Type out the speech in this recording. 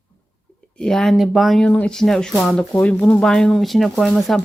Yani banyonun içine şu anda koydum. Bunu banyonun içine koymasam.